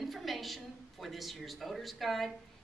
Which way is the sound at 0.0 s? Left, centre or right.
Centre.